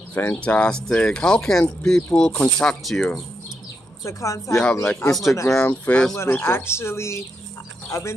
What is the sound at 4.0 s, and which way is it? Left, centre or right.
Speech, left.